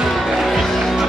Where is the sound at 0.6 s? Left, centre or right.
Centre.